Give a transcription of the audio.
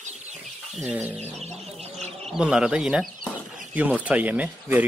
Bunlara da yine yumurta yemi veriyorum.